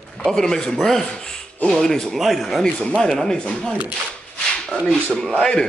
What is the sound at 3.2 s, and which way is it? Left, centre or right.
Speech, centre.